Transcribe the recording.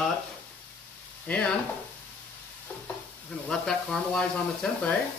And we're going to let that caramelize on the tempeh.